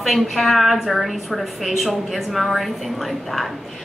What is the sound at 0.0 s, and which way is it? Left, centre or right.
A woman's voice, centre.